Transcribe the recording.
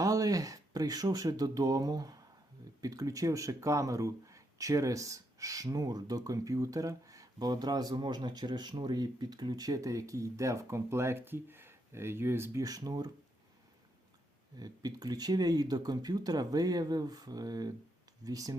Але, прийшовши додому, підключивши камеру через шнур до комп'ютера, бо одразу можна через шнур її підключити, який йде в комплекті, USB шнур. Підключив я її до комп'ютера, виявив.